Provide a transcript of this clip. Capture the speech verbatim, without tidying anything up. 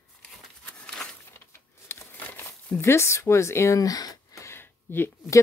This was in Get